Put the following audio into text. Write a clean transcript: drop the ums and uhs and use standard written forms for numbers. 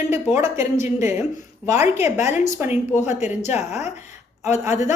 போட தெரிஞ்சுண்டு வாழ்க்கையை பேலன்ஸ் பண்ணின்னு போக தெரிஞ்சால் அதுதான்.